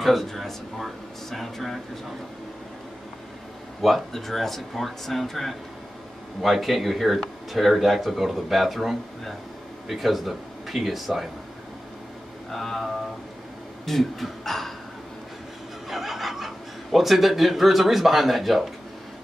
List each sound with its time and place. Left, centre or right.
0.0 s speech: centre
4.1 s speech: centre
6.4 s a man's voice: centre
12.4 s speech: centre
15.9 s speech: centre